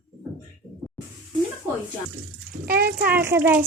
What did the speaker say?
Şimdi mi koyacağım? Evet arkadaşlar.